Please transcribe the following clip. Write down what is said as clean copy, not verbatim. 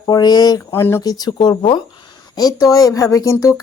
পরে অন্য কিছু করব। এই তো এভাবে কিন্তু।